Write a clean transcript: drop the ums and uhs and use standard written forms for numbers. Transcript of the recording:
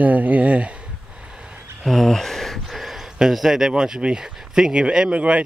Yeah. As I said, everyone should be thinking of emigrating.